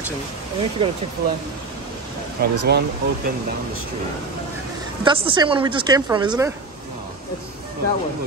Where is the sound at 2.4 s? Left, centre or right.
Right.